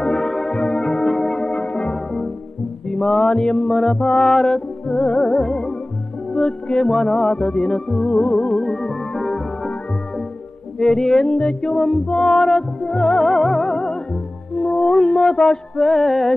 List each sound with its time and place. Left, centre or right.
0.0 s music: centre
1.4 s music: left
2.9 s mantra: centre
3.6 s music: centre
4.6 s music: centre
6.9 s music: centre
8.8 s organ: left
10.8 s music: centre
11.2 s music: left
11.6 s music: centre